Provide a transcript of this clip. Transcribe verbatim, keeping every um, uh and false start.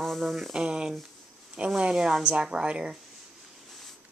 All of them, and it landed on Zack Ryder.